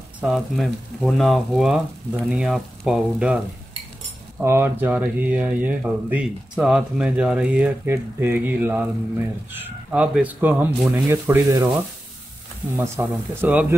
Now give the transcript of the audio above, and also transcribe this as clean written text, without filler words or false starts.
साथ में भुना हुआ धनिया पाउडर, और जा रही है ये हल्दी, साथ में जा रही है ये डेगी लाल मिर्च। अब इसको हम भूनेंगे थोड़ी देर और मसालों के। तो अब जो